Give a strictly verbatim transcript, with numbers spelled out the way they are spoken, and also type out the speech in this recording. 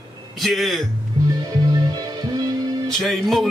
Yeah. J Mo.